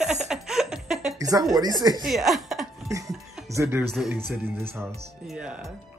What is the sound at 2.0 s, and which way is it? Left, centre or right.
Speech, centre.